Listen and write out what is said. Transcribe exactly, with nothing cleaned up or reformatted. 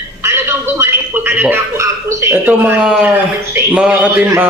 Talagang gumaling po talaga ako, Apo, sa inyo. Ito mga Maraming salamat sa inyo. mga katim.